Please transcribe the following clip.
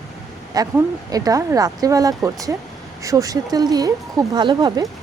এখন এটা রাত্রেবেলা করছে। সর্ষের তেল দিয়ে খুব ভালোভাবে।